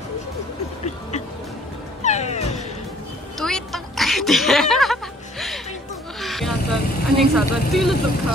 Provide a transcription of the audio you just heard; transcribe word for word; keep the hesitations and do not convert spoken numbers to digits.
Tui tuk. Aning sa chuan tui lutuk kha.